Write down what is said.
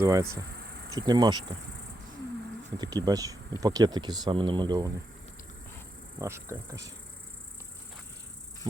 Називається. Чуть не Машка. Такий, бач, і пакет такий саме намальований. Машка якась.